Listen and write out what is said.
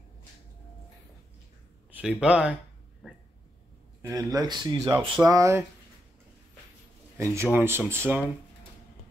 Say bye. And Lexi's outside enjoying some sun.